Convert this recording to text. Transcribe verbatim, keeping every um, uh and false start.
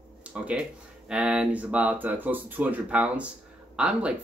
Okay, and he's about uh, close to two hundred pounds. I'm like